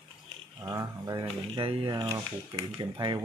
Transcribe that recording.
Đây là những cái phụ kiện kèm theo.